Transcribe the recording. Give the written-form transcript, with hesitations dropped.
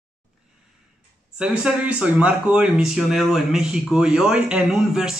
Salut, salut, soy Marco, el misionero en México, y hoy en un versículo.